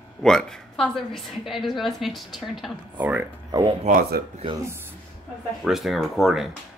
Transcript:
What? Pause it for a second. I just realized I need to turn down. All right. I won't pause it because we're just doing a recording.